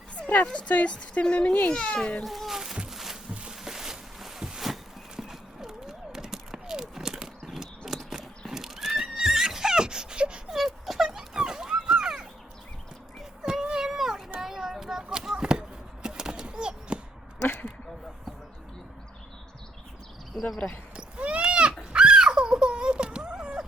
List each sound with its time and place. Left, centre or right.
0.2 s dog: left
0.4 s speech: left
2.2 s a child's voice: centre
2.9 s music: centre
3.5 s a sound: centre
5.1 s clip-clop: centre
10.5 s a sound: centre
13.4 s cat: centre
14.3 s a sound: centre
20.4 s cricket: centre
20.9 s horse: right
21.8 s a sound: centre